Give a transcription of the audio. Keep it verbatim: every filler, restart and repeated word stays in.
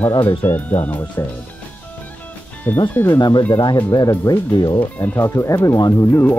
What others had done or said. It must be remembered that I had read a great deal and talked to everyone who knew.